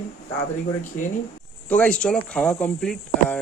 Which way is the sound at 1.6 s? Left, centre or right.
Centre.